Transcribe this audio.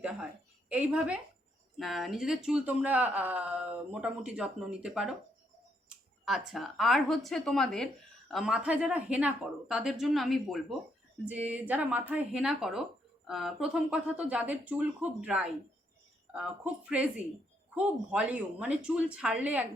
হয়। এইভাবে নিজেদের চুল তোমরা মোটামুটি যত্ন নিতে পারো। আচ্ছা, আর হচ্ছে তোমাদের মাথায় যারা হেনা করো তাদের জন্য আমি বলবো যে যারা মাথায় হেনা করো, প্রথম কথা তো যাদের চুল খুব ড্রাই, খুব ফ্রেজি, খুব ভলিউম, মানে চুল ছাড়লে।